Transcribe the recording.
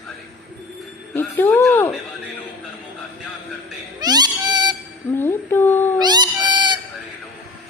Mithu, Mithu.